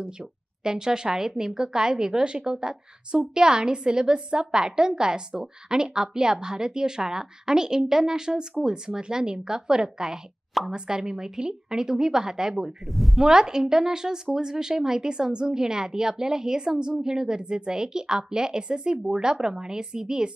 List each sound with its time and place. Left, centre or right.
0.7 s a woman's voice: centre
12.8 s a woman's voice: centre
13.2 s a woman's voice: centre